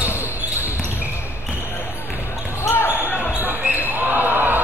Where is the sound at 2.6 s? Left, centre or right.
Left.